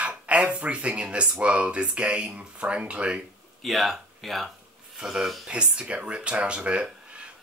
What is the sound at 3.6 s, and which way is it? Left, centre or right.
Speech, centre.